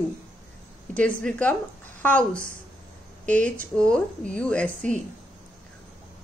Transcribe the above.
It has become house. HOUSE.